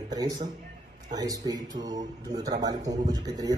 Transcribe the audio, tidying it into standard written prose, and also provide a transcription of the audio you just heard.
Imprensa a respeito do meu trabalho com Luva de Pedreiro.